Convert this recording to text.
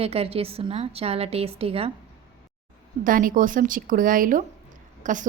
Curry చేస్తున్నా, చాలా టేస్టీగా. దానికోసం చిక్కుడుకాయలు,